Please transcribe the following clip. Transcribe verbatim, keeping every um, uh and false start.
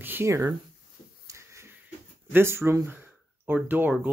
Here, this room or door goes.